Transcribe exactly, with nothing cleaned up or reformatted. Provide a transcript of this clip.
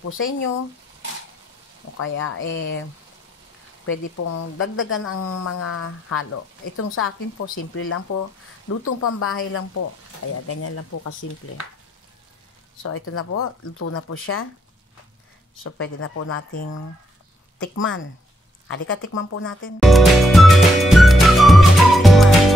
Po sa inyo. O kaya eh, pwede pong dagdagan ang mga halo. Itong sa akin po, simple lang po. Lutong pambahay lang po. Kaya ganyan lang po kasimple. So, ito na po. Luto na po siya. So, pwede na po nating tikman. Halika, tikman po natin. Tikman.